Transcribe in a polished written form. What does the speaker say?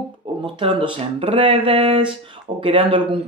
o mostrándose en redes, o creando algún